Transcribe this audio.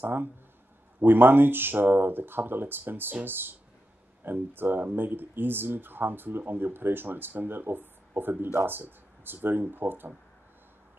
We manage the capital expenses and make it easy to handle on the operational expenditure of a built asset. It's very important.